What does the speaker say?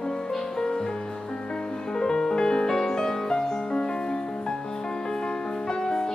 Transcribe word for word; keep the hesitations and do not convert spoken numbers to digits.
(no speech)